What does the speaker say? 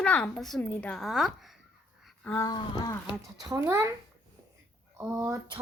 안 받습니다. 자, 저는.